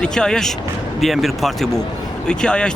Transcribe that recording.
İki Ayaş diyen bir parti bu. İki Ayaş.